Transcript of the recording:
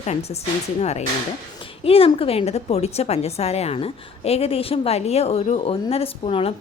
Consistency എന്ന് പറയുന്നത്. ഇനി നമുക്ക് വേണ്ടത് പൊടിച്ച പഞ്ചസാരയാണ്. ഏകദേശം വലിയ ഒരു 1.5 സ്പൂണോളം.